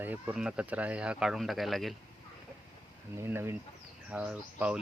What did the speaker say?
हे पूर्ण कचरा आहे, हा काढून टाकायला लागेल आणि नवीन हा पाऊल.